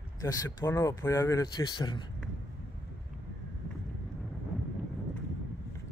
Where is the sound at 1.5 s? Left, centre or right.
Left.